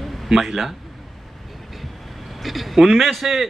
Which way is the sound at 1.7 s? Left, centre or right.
Centre.